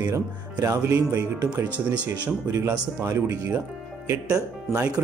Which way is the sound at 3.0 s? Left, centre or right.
Right.